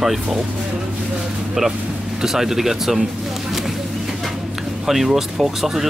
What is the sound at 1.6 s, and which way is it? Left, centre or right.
Speech, centre.